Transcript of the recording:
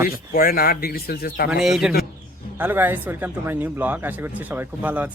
0.8 degree Celsius. মানে এইটার। Hello guys, welcome to my new blog. আশা করছি সবাই খুব ভালো।